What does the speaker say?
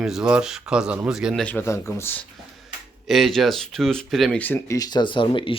Var. Kazanımız, genleşme tankımız. EC Stuse Premix'in iç tasarımı, iç.